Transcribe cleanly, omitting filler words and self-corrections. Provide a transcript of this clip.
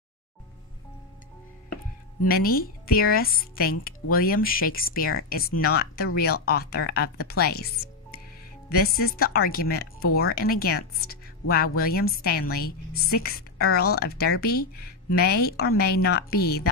Many theorists think William Shakespeare is not the real author of the plays. This is the argument for and against why William Stanley, 6th Earl of Derby, may or may not be the